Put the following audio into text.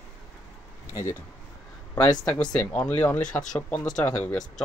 এই যেটা প্রাইস থাকবে সেম, অনলি 750 টাকা থাকবে।